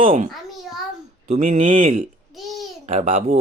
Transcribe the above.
ওম। আমি ওম। তুমি নীল। দিন। আর বাবু।